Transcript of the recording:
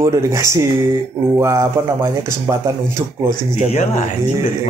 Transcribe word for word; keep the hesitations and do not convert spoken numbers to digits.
Gue udah dikasih luar apa namanya kesempatan untuk closing statement Iyalah anjing, dari ini.